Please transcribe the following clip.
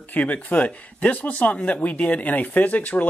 Cubic foot. This was something that we did in a physics related